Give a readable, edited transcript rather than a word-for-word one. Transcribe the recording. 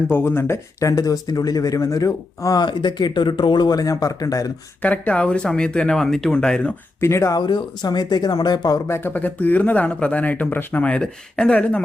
പോകുന്നുണ്ട്, 2 ദിവസത്തിന്റെ ഉള്ളിൽ വരുമെന്നൊരു ഇതൊക്കെ ഇട്ടൊരു ട്രോള് പോലെ ഞാൻ പറഞ്ഞിട്ടുണ്ടായിരുന്നു. കറക്റ്റ് ആ ഒരു സമയത്ത് തന്നെ വന്നിട്ടുമുണ്ടായിരുന്നു. പിന്നീട് ആ ഒരു സമയത്തേക്ക് നമ്മുടെ പവർ ബാക്കപ്പ് ഒക്കെ തീർന്നതാണ് പ്രധാനമായിട്ടും പ്രശ്നമായത്. എന്തായാലും.